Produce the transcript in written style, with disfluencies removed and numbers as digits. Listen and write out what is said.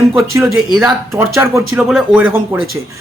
করছিল যে এরা টর্চার করছিল বলে ও এরকম করেছে।